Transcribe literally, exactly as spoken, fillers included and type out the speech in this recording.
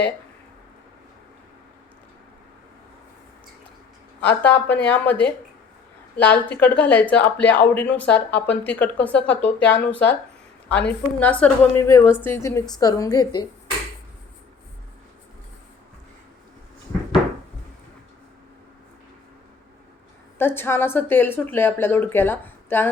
आता आपण यामध्ये लाल तिखट घालायचं आपल्या आवडीनुसार, आपण तिखट कसं खातो त्यानुसार, आणि पुन्हा सर्व मी व्यवस्थित मिक्स करून घेते. तर छान असं तेल सुटलंय आपल्या दोडक्याला. त्या.